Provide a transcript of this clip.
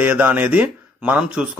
లేదా అనేది మనం చూసుకో.